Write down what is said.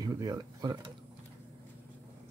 Who the other what?